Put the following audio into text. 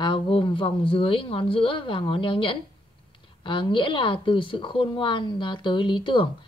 gồm vòng dưới, ngón giữa và ngón đeo nhẫn. Nghĩa là từ sự khôn ngoan tới lý tưởng.